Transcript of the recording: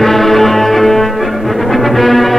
(no speech)